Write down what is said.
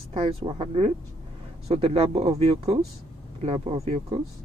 Times 100. So the number of vehicles.